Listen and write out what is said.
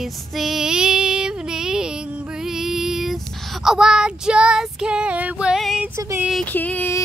The evening breeze. Oh, I just can't wait to be king.